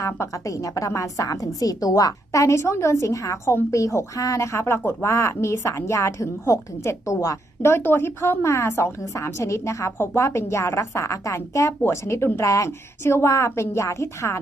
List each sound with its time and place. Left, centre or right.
0.0 s a woman's voice: left